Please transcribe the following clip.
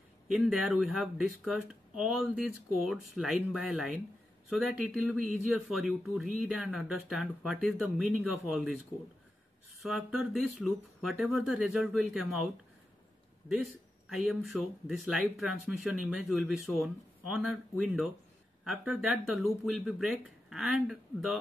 In there we have discussed all these codes line by line so that it will be easier for you to read and understand what is the meaning of all these code. So after this loop, whatever the result will come out, this imshow, this live transmission image will be shown on a window. After that, the loop will be break and the